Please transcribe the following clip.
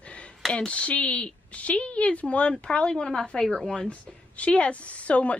And she is probably one of my favorite ones. She has so much